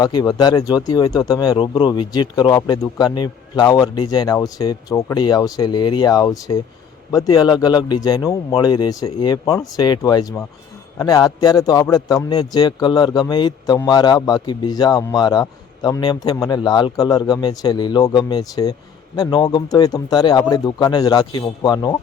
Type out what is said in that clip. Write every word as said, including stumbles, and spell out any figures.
બાકી વધારે જોતી હોય તો તમે રૂબરૂ વિઝિટ કરો. આપણી દુકાનની ફ્લાવર ડિઝાઇન આવશે, ચોકડી આવશે, લેરિયા આવશે, બધી અલગ અલગ ડિઝાઇનો મળી રહેશે, એ પણ સેટ વાઇઝમાં. અને અત્યારે તો આપણે તમને જે કલર ગમે એ તમારા, બાકી બીજા અમારા. તમને એમ થાય મને લાલ કલર ગમે છે, લીલો ગમે છે, ને ન ગમતો હોય તમ તારે આપણી દુકાને જ રાખી મૂકવાનો.